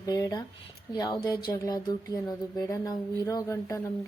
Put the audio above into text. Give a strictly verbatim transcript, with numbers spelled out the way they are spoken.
ಬೇಡ, ಯಾವುದೇ ಜಗಳ ದೂಟಿ ಅನ್ನೋದು ಬೇಡ. ನಾವು ಇರೋ ಗಂಟ ನಮಗೆ.